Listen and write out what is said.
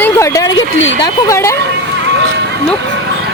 घड्याळ घेतली, दाखव घड्याळ. लुक.